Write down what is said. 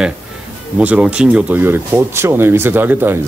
もちろん金魚というよりこっちをね見せてあげたいんです。